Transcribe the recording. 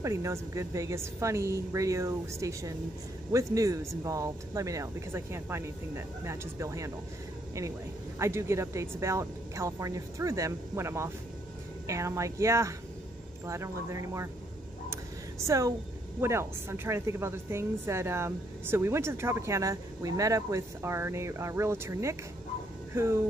Anybody knows of a good Vegas funny radio station with news involved, let me know, because I can't find anything that matches Bill Handel. Anyway, I do get updates about California through them when I'm off, and I'm like, yeah, glad I don't live there anymore. So what else? I'm trying to think of other things that, so we went to the Tropicana. We met up with our realtor, Nick, who